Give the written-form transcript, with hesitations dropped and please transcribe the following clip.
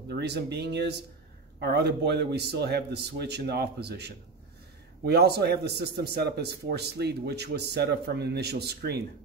The reason being is our other boiler, we still have the switch in the off position. We also have the system set up as forced lead, which was set up from the initial screen.